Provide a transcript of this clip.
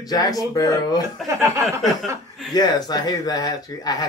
Jack Sparrow. Yes, I hated that. I had.